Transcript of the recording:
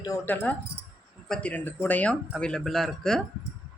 டோட்டலாக 32 கூடையும் அவைலபிளாக இருக்குது.